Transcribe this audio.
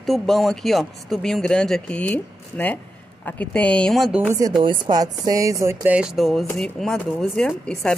Tubão aqui, ó, esse tubinho grande aqui, né? Aqui tem uma dúzia, 2, 4, 6, 8, 10, 12, uma dúzia. E sai